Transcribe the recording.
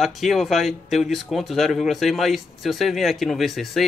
Aqui vai ter o desconto 0,6, mas se você vir aqui no VCC,